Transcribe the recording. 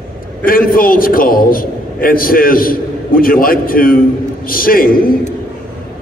Ben Folds calls and says, would you like to sing?